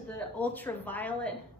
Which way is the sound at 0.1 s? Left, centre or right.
Centre.